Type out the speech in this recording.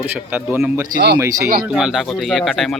करू शकता. 2 नंबरची जी म्हैस आहे ही तुम्हाला दाखवतो एका टायमाला.